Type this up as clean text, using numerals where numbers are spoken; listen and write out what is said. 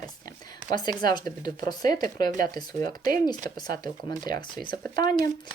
Вас, як завжди, буду просити проявляти свою активність та писати у коментарях свої запитання.